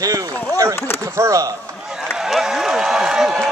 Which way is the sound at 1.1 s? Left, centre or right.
Right.